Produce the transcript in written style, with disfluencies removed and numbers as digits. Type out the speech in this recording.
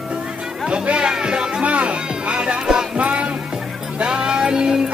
Oke, ada Akmal dan.